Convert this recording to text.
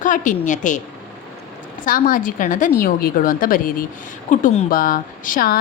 ಕಾಠಿಣ್ಯತೆ. ಸಾಮಾಜೀಕರಣದ ನಿಯೋಗಿಗಳು ಅಂತ ಬರೀರಿ. ಕುಟುಂಬ, ಶಾಲೆ.